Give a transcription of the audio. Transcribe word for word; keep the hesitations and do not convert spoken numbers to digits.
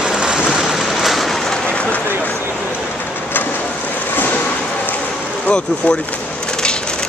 Hello, two forty.